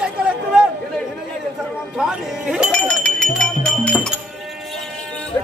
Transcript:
கலக்குவேன். சுவாமி.